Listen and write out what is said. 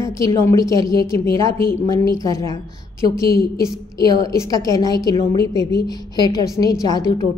कि लोमड़ी कह रही है कि मेरा भी मन नहीं कर रहा, क्योंकि इसका कहना है कि लोमड़ी पे भी हेटर्स ने जादू।